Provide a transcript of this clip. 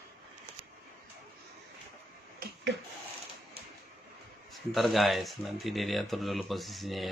Sebentar guys, nanti Dede atur dulu posisinya ya.